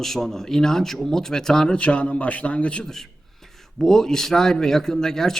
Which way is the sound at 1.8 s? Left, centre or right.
Left.